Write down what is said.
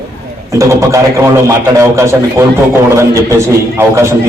ఇంత గొప్ప కార్యక్రమంలో మాట్లాడే అవకాశాన్ని కోల్పోకూడదని చెప్పేసి అవకాశం.